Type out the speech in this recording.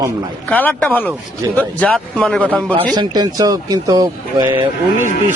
কম নাই। কালারটা ভালো, কিন্তু জাত মানের কথা আমি বলছি। পার্সেন্টেজও কিন্তু 19-20।